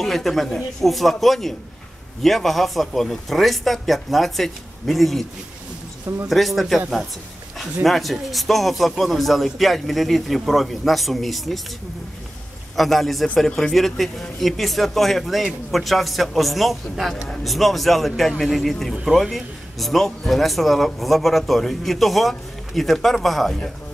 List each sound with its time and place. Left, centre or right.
0.0 s a man's voice: centre
6.2 s a man's voice: centre
7.8 s a man's voice: centre
12.7 s a man's voice: centre